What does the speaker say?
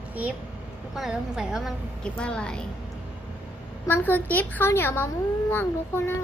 กิฟทุกคนอาจจะสงสัยว่ามันคือกิฟอะไร มันคือกิฟข้าวเหนียวมะม่วงทุกคนน่า